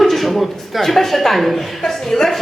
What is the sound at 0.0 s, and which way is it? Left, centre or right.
Speech, centre.